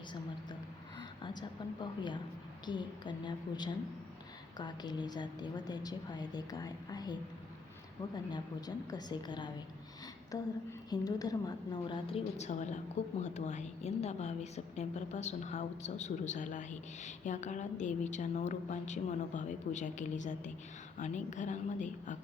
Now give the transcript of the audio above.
समर्थ. आज आपण पाहूया की कन्यापूजन का केले जाते व त्याचे फायदे काय आहेत व कन्यापूजन कसे करावे. तर हिंदू धर्मात नवरात्री उत्सवाला खूप महत्त्व आहे. यंदा 22 सप्टेंबरपासून हा उत्सव सुरू झाला आहे. या काळात देवीच्या 9 रूपांची मनोभावे पूजा केली जाते. अनेक घरांमध्ये.